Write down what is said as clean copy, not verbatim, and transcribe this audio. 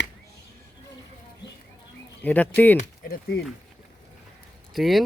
এটা 3। এটা 3। 3।